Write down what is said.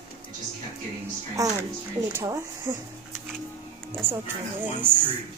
It just kept getting stranger and stranger. Nutella. Guess I'll try this.